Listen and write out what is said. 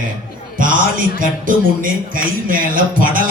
தாலி கட்டு முன்னே கை மேல படல.